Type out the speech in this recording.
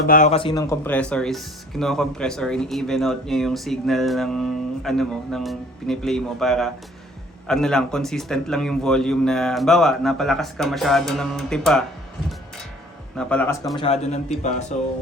Trabaho kasi ng compressor is kino-compress or ini-even out niya yung signal ng ano mo, ng piniplay mo para ano lang, consistent lang yung volume na, bawa, napalakas ka masyado ng tipa. Napalakas ka masyado ng tipa, so.